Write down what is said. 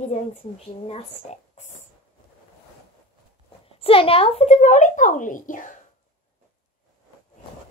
Be doing some gymnastics. So now for the roly-poly.